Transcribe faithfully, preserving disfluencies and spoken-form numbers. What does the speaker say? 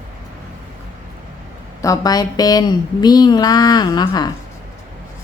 ต่อไปเป็นวิ่งล่างนะคะ